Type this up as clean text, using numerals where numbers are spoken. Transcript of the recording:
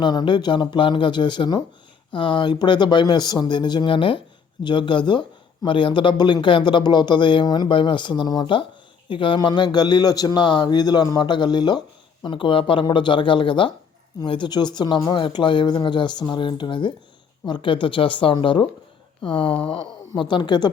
చాలా ప్లాన్గా చేశాను. ఇప్పుడైతే భయం వేస్తుంది నిజంగానే, జోక్ కాదు. మరి ఎంత డబ్బులు, ఇంకా ఎంత డబ్బులు అవుతుందో ఏమో అని భయం వేస్తుంది అనమాట. ఇక మన గల్లీలో చిన్న వీధిలో అనమాట, గల్లీలో మనకు వ్యాపారం కూడా జరగాలి కదా. అయితే చూస్తున్నాము ఎట్లా ఏ విధంగా చేస్తున్నారు ఏంటి అనేది. వర్క్ అయితే చేస్తూ ఉండారు. మొత్తానికైతే.